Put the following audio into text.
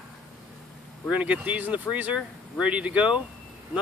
We're gonna get these in the freezer, ready to go.